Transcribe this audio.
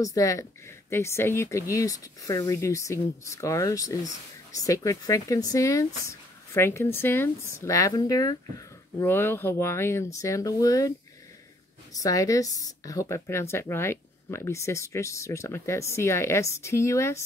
That they say you could use for reducing scars is sacred frankincense, lavender, royal Hawaiian sandalwood, cistus, I hope I pronounced that right, might be citrus or something like that, C-I-S-T-U-S.